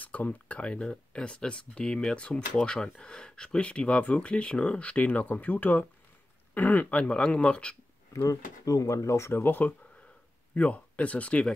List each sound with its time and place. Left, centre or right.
0.0 s speech: left
8.1 s speech: left
9.4 s speech: left